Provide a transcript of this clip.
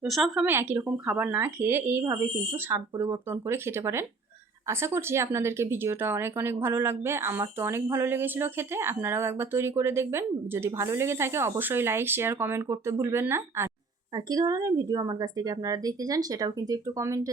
তো সবসময় একই রকম খাবার না খেয়ে এইভাবে কিন্তু স্বাদ পরিবর্তন করে খেতে পারেন। আশা করছি আপনাদেরকে ভিডিওটা অনেক অনেক ভালো লাগবে। আমার তো অনেক ভালো লেগেছিলো খেতে, আপনারাও একবার তৈরি করে দেখবেন। যদি ভালো লেগে থাকে অবশ্যই like, share, comment করতে ভুলবেন না। আর কী ধরনের ভিডিও আমার কাছ থেকে আপনারা দেখতে চান সেটাও কিন্তু একটু কমেন্টে।